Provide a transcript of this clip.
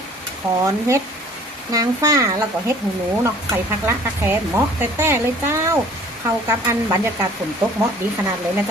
ขอน เห็ดนางฟ้า แล้วก็เห็ดหูหนูเนาะ ใส่ผักละผักแค เหมาะแต๊ๆ เลยเจ้า เข้ากับอันบรรยากาศฝนตกเหมาะดีขนาดเลยนะเจ้า